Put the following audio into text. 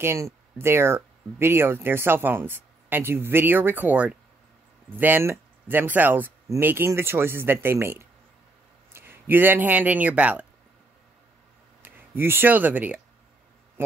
In their videos, their cell phones, and to video record themselves making the choices that they made. You then hand in your ballot. You show the video.